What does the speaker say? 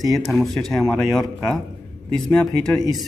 ये थर्मोस्टेट है हमारा यॉर्क का, तो इसमें आप हीटर इस